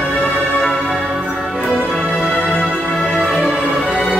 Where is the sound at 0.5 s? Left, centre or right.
Centre.